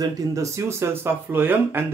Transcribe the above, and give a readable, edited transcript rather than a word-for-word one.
In the sieve cells of phloem and